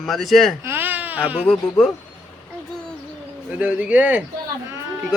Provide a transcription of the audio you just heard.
মা দিছে। আর বুবু বুবু ওদিকে। কি?